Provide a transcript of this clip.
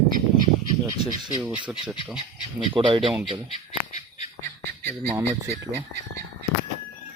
ఇది వచ్చేసి ఉసిరి చెట్టు, మీకు కూడా ఐడియా ఉంటుంది. ఇది మామిడి చెట్లు.